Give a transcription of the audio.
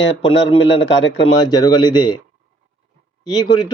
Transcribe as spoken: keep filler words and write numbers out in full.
ಪುನರ್ಮಿಲನ ಕಾರ್ಯಕ್ರಮ ಜರುಗಲಿದೆ. ಈ ಕುರಿತು.